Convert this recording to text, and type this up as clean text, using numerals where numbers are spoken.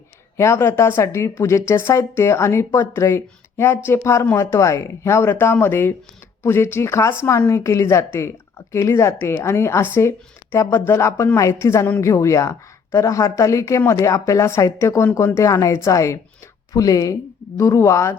ह्या व्रतासाठी पूजेचे साहित्य आणि पत्रे ह्याचे फार महत्त्व आहे. ह्या व्रतामध्ये पूजेची खास मांडणी केली जाते आणि असे त्याबद्दल आपण माहिती जाणून घेऊया. तर हरतालिकेमध्ये आपल्याला साहित्य कोणकोणते आणायचं आहे? फुले, दुर्वा.